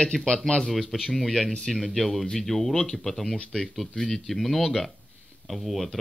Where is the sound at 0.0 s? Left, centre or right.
Centre.